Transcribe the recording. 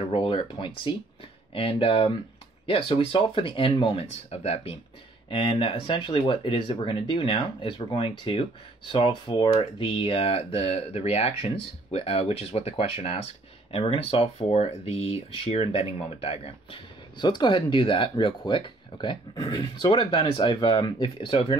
Roller at point C. And yeah, so we solved for the end moments of that beam. And essentially what it is that we're going to do now is we're going to solve for the reactions, which is what the question asked, and we're going to solve for the shear and bending moment diagram. So let's go ahead and do that real quick, okay? So what I've done is I've, if you're